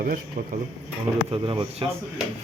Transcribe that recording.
Bakalım. Ona da tadına bakacağız.